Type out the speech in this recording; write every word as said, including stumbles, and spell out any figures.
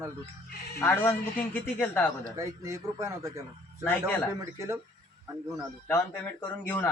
Advance booking किती केलं अगोदर? काहीच नाही, एक रुपया नव्हता केला. नाही केला. पेमेंट केलं आणि घेऊन आलो. डाऊन पेमेंट करून घेऊन.